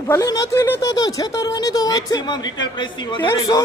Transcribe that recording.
ભલે નથી લેતા તો છેતરવાની તો વાત છે. Maximum retail price થી વધારે. 1300.